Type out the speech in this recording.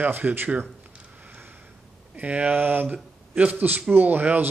Half hitch here. And if the spool has